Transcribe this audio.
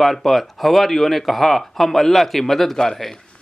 पर हवारियों ने कहा, हम अल्लाह के मददगार हैं।